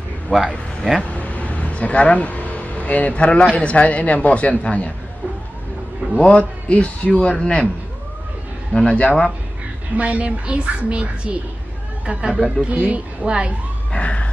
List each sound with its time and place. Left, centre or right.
0.3 s a man's voice: left
1.1 s a sound: left
3.5 s a man's voice: left
6.2 s a man's voice: left
8.8 s a man's voice: left
9.9 s a woman's voice: right
12.4 s speech: centre
12.7 s a woman's voice: right
13.2 s a woman's voice: right
13.9 s emergency vehicle: left